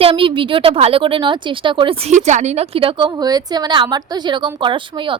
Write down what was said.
আমি ভিডিওটা ভালো করে নেওয়ার চেষ্টা করেছি, জানি না কীরকম হয়েছে, মানে আমার তো সেরকম করার সময়।